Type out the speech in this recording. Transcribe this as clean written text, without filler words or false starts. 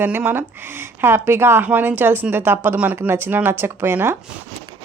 మనం హ్యాపీగా ఆహ్వానించాల్సిందే, తప్పదు, మనకు నచ్చినా నచ్చకపోయినా.